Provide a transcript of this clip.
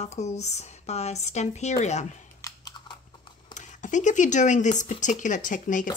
Sparkles by Stamperia. I think if you're doing this particular technique,